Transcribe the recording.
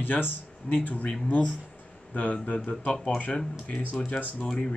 Just need to remove the top portion. Okay, so just slowly.